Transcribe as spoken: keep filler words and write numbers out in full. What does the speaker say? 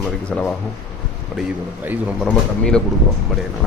வரைக்கும் செலவாகும். பட் இதோட ப்ரைஸ் ரொம்ப ரொம்ப கம்மியில் கொடுக்குறோம். பட் என்னென்னா.